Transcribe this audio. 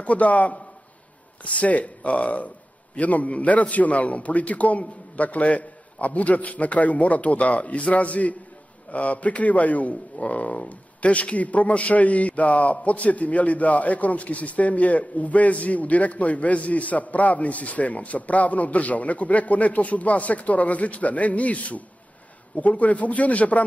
Tako da se jednom neracionalnom politikom, dakle, a budžet na kraju mora to da izrazi, prikrivaju teški promašaji. Da podsjetim, jeli, da ekonomski sistem je u vezi, u direktnoj vezi sa pravnim sistemom, sa pravnom državom. Neko bi rekao: ne, to su dva sektora različita. Ne, nisu. Ukoliko ne funkcioniše pravna